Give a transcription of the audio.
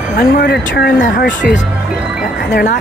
One more to turn the horseshoes. They're not.